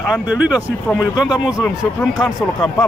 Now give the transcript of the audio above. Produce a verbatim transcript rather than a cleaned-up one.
And the leadership from Uganda Muslim Supreme Council Kampala.